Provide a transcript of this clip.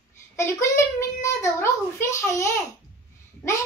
فلكل منا دوره في الحياة. مهما.